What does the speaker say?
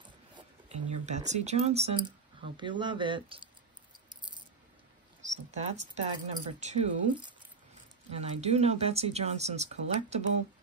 And your Betsey Johnson. Hope you love it. So that's bag number 2. And I do know Betsey Johnson's collectible.